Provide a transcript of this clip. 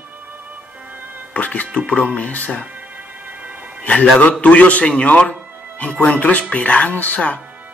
Porque es tu promesa. Y al lado tuyo, Señor, encuentro esperanza.